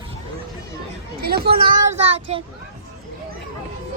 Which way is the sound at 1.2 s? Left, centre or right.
Right.